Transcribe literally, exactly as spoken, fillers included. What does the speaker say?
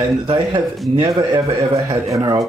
And they have never, ever, ever had N R L.